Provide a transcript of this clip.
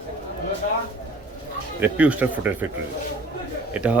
এটা পিউস্টার ফুডের ফ্যাক্টরি। এটা।